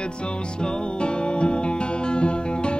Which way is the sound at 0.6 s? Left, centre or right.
Left.